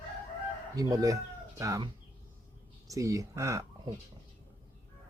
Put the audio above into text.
มีหมดเลย สาม สี่ ห้า หก